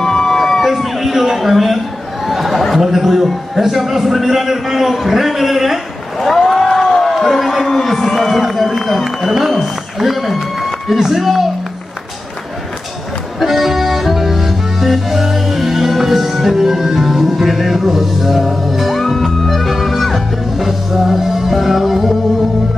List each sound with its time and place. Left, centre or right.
0.0 s a sound: centre
2.7 s a man's voice: centre
6.2 s a sound: centre
6.8 s a man's voice: centre
11.0 s a man's voice: centre
13.4 s music: centre